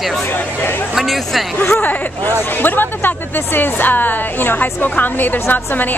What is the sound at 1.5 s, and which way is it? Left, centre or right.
Speech, left.